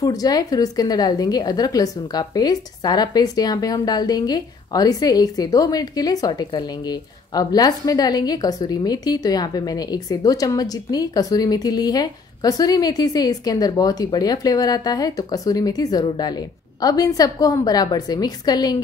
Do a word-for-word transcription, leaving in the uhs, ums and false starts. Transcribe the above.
फूट जाए फिर उसके अंदर डाल देंगे अदरक लहसुन का पेस्ट। सारा पेस्ट यहाँ पे हम डाल देंगे और इसे एक से दो मिनट के लिए सौटे कर लेंगे। अब लास्ट में डालेंगे कसूरी मेथी। तो यहाँ पे मैंने एक से दो चम्मच जितनी कसूरी मेथी ली है। कसूरी मेथी से इसके अंदर बहुत ही बढ़िया फ्लेवर आता है, तो कसूरी मेथी ज़रूर डालें। अब इन सबको हम बराबर से मिक्स कर लेंगे।